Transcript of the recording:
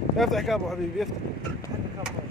افتح كابو حبيبي، افتح.